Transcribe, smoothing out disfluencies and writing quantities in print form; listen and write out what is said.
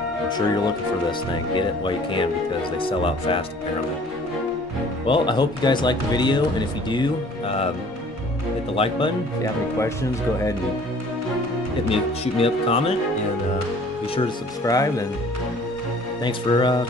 I'm sure you're looking for this thing. Get it while you can because they sell out fast apparently. Well, I hope you guys like the video, and if you do, hit the like button. If you have any questions, go ahead and shoot me up a comment, and be sure to subscribe. And thanks for